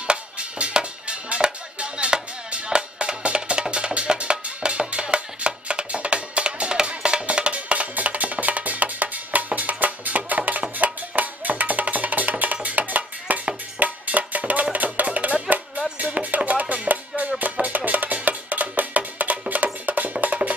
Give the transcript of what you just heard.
No, let Vivian watch them. These guys are professionals.